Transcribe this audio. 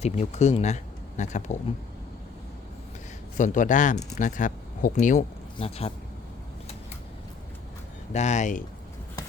10 นิ้วครึ่งนะครับผม ส่วนตัวด้ามนะครับ 6 นิ้วนะครับ ได้